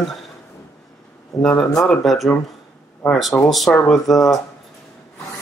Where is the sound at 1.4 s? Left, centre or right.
Centre.